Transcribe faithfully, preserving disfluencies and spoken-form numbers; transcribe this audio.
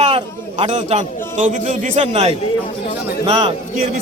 আট হাজার টান তো ভিতরে বিচার নাই না কি এর।